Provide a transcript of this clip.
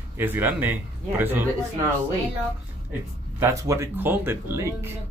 Es grande. Por eso Yeah, but it's not a lake. That's what it called it, lake.